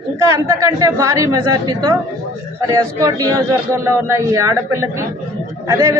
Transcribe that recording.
ఇంకా అంతకంటే భారీ మెజార్టీతో మరి ఎస్కోట్ నియోజకవర్గంలో ఉన్న ఈ ఆడపిల్లకి అదే.